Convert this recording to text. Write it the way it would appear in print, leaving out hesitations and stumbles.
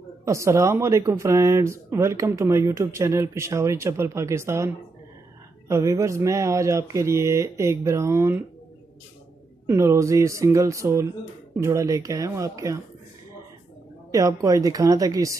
अस्सलाम वालेकुम friends, welcome to my YouTube channel Peshawari Chappal Pakistan. Viewers, मैं आज आपके लिए एक ब्राउन नौरोज़ी सिंगल सोल जोड़ा लेके आया हूँ आपके यहाँ। ये आपको आज दिखाना था कि इस